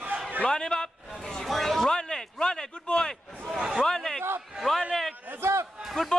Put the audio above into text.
Line him up. Right leg, good boy. Right leg, right leg. Hands up. Good boy.